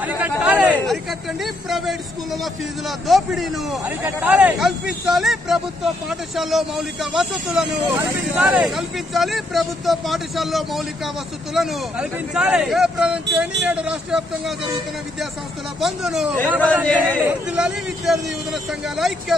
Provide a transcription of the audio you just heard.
అరికట్టండి private స్కూళ్లలో ఫీజుల దోపిడీను కల్పించాలి. ప్రభుత్వ పాఠశాలలో మౌలిక వసతులను కల్పించాలి. ప్రభుత్వ పాఠశాలలో మౌలిక వసతులను జయప్రదం చేయండి. నేడు రాష్ట్ర వ్యాప్తంగా జరుగుతున్న విద్యా సంస్థల బంద్ను వర్ధిల్లాలి. విద్యార్థి యువజన సంఘాల ఐక్యత.